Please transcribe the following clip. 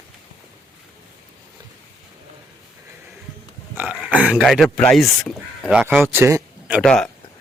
গাড়িটার প্রাইস রাখা হচ্ছে ওটা।